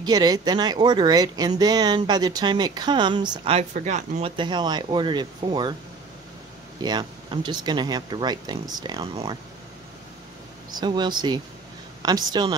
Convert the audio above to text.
Get it, then I order it, and then by the time it comes, I've forgotten what the hell I ordered it for. Yeah, I'm just going to have to write things down more. So we'll see. I'm still not.